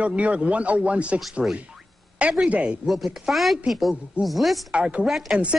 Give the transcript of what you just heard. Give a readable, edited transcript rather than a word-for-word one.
York, New York, 10163. Every day, we'll pick 5 people whose lists are correct and send